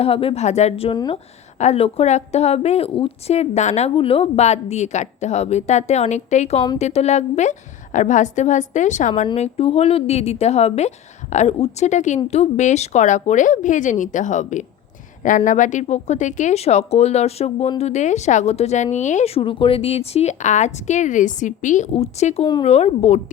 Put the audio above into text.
হবে ভাজার জন্য। আর লক্ষ্য রাখতে হবে উচ্ছের দানাগুলো বাদ দিয়ে কাটতে হবে, তাতে অনেকটাই কম তেতো লাগবে। আর ভাজতে ভাজতে সামান্য একটু হলুদ দিয়ে দিতে হবে। আর উচ্ছেটা কিন্তু বেশ কড়া করে ভেজে নিতে হবে। রান্নাবাটির পক্ষ থেকে সকল দর্শক বন্ধুদের স্বাগত জানিয়ে শুরু করে দিয়েছি আজকের রেসিপি উচ্ছে কুমড়োর বটি।